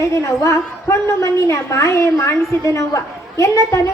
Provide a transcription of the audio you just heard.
ನವ್ವ, ಹೊಣ್ಣು ಮಣ್ಣಿನ ಮಾಯೆ ಮಾಣಿಸಿದನವ್ವ. ಎನ್ನ ತನ.